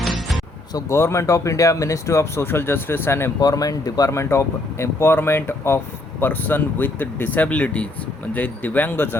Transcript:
So Government of India, Ministry of Social Justice and Empowerment, Department of Empowerment of Person with Disabilities, म्हणजे दिव्यांगजन.